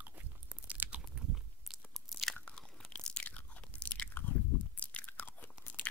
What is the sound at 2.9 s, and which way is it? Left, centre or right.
Crunch, centre.